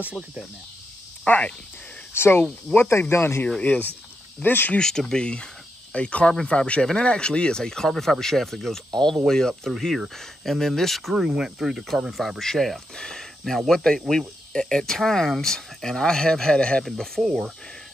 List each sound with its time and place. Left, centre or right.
1.2 s speech: left
2.1 s speech: left
2.7 s speech: centre
3.1 s speech: left
3.4 s speech: centre
4.7 s speech: centre
11.1 s speech: centre
12.1 s speech: centre
16.8 s speech: centre
17.2 s speech: centre